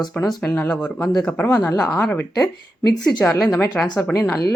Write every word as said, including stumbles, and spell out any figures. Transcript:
Roast பண்ண smell நல்லா வரும். வந்ததுக்கப்புறமா நல்லா ஆற விட்டு மிக்ஸி ஜாரில் இந்த மாதிரி ட்ரான்ஸ்ஃபர் பண்ணி நல்லா.